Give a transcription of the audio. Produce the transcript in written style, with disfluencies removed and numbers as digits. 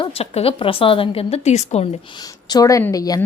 చక్కగా ప్రసాదం కింద తీసుకోండి. చూడండి.